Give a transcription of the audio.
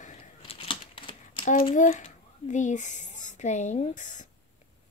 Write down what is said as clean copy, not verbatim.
Of these things.